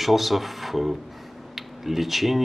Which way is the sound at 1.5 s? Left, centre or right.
Centre.